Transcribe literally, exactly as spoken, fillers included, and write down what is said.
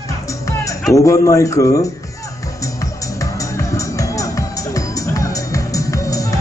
오 번 마이크.